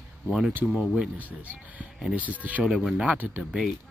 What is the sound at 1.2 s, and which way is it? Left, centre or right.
Speech, right.